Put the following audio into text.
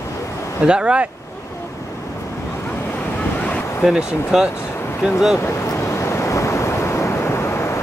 Is that right? Finishing touch, Kenzo.